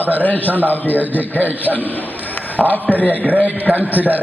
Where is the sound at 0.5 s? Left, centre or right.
Right.